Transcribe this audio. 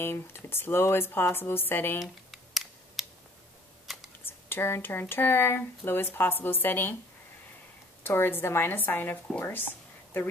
To its lowest possible setting. So turn, turn, turn, lowest possible setting towards the minus sign, of course. The